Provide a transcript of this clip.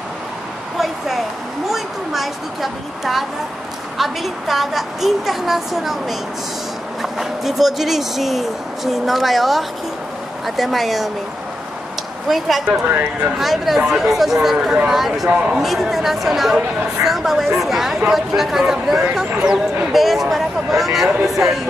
Pois é, muito mais do que habilitada, habilitada internacionalmente. E vou dirigir de Nova York até Miami. Vou entrar aqui. Hi Brasil, eu sou Gisele Tavares, Miss Internacional Samba USA. Estou aqui na Casa Branca. Um beijo, Barack Obama. Isso aí.